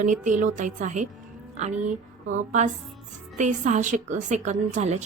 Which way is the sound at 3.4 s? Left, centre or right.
Right.